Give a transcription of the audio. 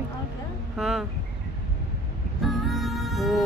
हाँ।